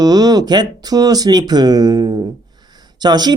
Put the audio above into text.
get to sleep. 자,